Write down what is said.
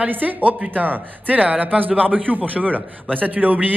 Laissé? Oh putain, tu sais la pince de barbecue pour cheveux là. Bah ça tu l'as oublié.